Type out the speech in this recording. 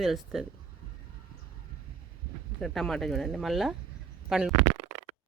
తెలుస్తుంది. ఇక్కడ టమాటా చూడండి, మళ్ళీ పండ్లు.